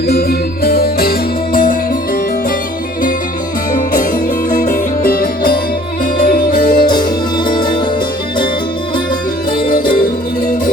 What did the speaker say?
(no speech)